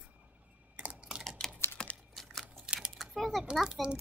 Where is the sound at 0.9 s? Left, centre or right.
Centre.